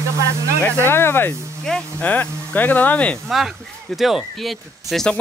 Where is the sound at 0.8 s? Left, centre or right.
Left.